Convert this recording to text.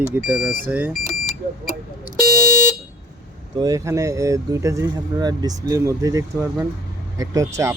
Guitar আছে। তো এখানে দুইটা জিনিস আপনারা ডিসপ্লের মধ্যেই দেখতে পারবেন। একটা হচ্ছে।